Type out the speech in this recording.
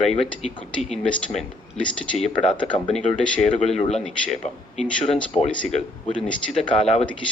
Private equity investment, list ചെയ്യപ്പെടാത്ത കമ്പനികളുടെ ഷെയറുകളിലുള്ള നിക്ഷേപം. ഇൻഷുറൻസ് പോളിസികൾ, ഒരു നിശ്ചിത കാലാവധിക്ക്.